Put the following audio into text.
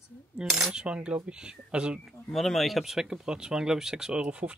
Nee, es waren, glaube ich, also, warte mal, ich hab's weggebracht, es waren, glaube ich, 6,50 Euro.